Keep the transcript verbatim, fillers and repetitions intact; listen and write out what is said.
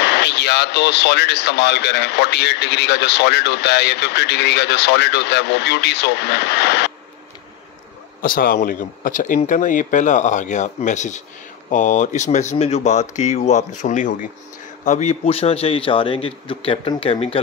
या तो सॉलिड इस्तेमाल करें, अड़तालीस डिग्री का जो सॉलिड होता है या पचास डिग्री का जो सॉलिड होता है वो ब्यूटी सोप में। अस्सलाम वालेकुम। अच्छा, इनका ना ये पहला आ गया मैसेज और इस मैसेज में जो बात की वो आपने सुन ली होगी। अब ये पूछना चाहिए चाह रहे हैं कि जो कैप्टन केमिकल।